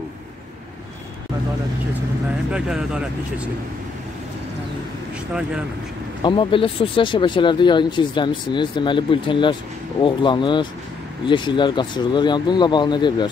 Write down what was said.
Ədalətli keçirilməyin, bəlkə də ədalətli keçirilir. Yəni iştirak eləməmişəm. Amma belə sosial şəbəkələrdə yəqin ki izləmisiniz. Deməli bültenlər oğurlanır, yeşiklər qaçırılır. Yəni bununla bağlı nə deyə bilərsiniz?